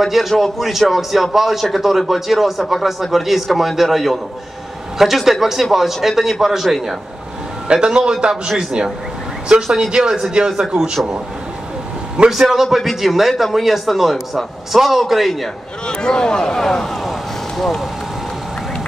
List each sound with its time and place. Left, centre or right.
0.0 s a man's voice: centre
7.6 s a man's voice: right
12.3 s a man's voice: centre
15.9 s speech: centre
17.0 s vehicle: centre